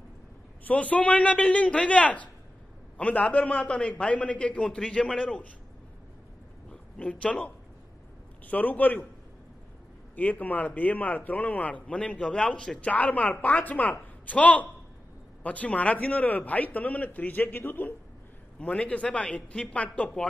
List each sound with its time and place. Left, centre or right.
0.7 s a man's voice: left
4.6 s a man's voice: centre
5.0 s a man's voice: centre
6.7 s a man's voice: centre
10.1 s a man's voice: left
18.6 s a man's voice: left